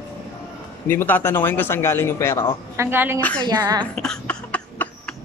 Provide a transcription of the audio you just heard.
Hindi mo tatanungin kung saan galing yung pera ko. Saan galing yung kaya?